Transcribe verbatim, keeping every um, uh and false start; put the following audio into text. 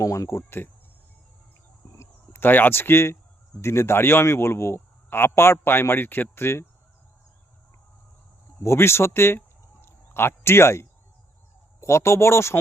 প্রমাণ করতে। তাই আজকে দিনে দাঁড়িয়েও আমি বলবো, আপার প্রাইমারির ক্ষেত্রে ভবিষ্যতে আরটিআই কত বড়।